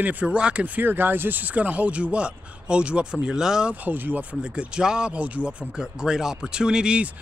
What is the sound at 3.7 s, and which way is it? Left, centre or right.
Speech, right.